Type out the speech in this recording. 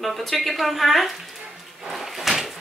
Man bara trycker på de här.